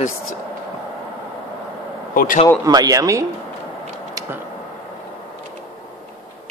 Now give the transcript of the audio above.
Ist Hotel Miami.